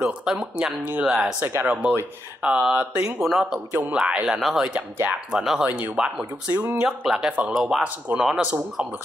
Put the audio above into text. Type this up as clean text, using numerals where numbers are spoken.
Được tới mức nhanh như là CKR10. Tiếng của nó tụ chung lại là nó hơi chậm chạp và nó hơi nhiều bass một chút xíu, nhất là cái phần low bass của nó xuống không được.